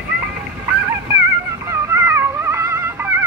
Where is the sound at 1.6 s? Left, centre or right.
Right.